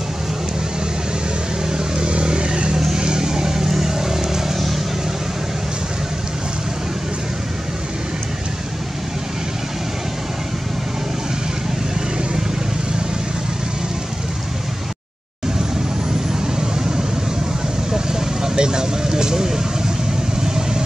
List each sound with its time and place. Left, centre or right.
1.7 s a sound: right
3.0 s vehicle: right
16.3 s vehicle: right